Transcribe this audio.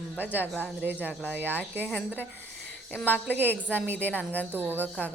ಜಗಳ ಅಂದರೆ ಜಗಳ. ಯಾಕೆ ಅಂದರೆ ಮಕ್ಕಳಿಗೆ ಎಕ್ಸಾಮ್ ಇದೆ, ನನಗಂತೂ ಹೋಗೋಕ್ಕಾಗಲ್ಲ.